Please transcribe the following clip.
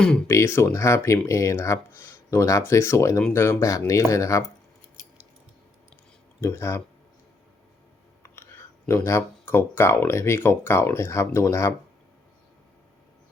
ปี05พิมพ์ A นะครับ ดูนะครับสวยๆน้ำเดิมแบบนี้เลยนะครับ ดูนะครับ ดูนะครับเก่าๆเลยพี่เก่าๆเลยครับ ดูนะครับ